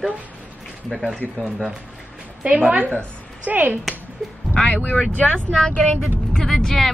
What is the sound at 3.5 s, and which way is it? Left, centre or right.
Speech, right.